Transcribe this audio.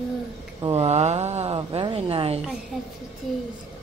Wow, very nice. I have these.